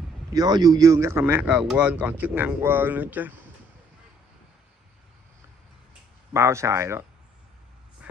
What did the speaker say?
Gió du dương rất là mát. Rồi quên còn chức năng quơ nữa chứ. Bao xài đó.